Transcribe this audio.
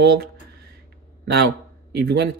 Now, if you want to